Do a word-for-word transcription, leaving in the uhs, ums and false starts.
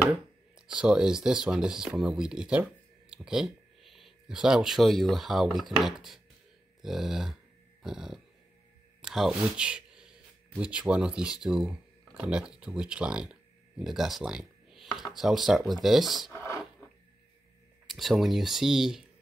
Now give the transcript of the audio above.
So is this one. This is from a weed eater. Okay, so I will show you how we connect the uh, how which which one of these two connect to which line in the gas line. So I'll start with this. So when you see.